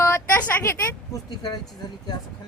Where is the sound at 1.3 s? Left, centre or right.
Left.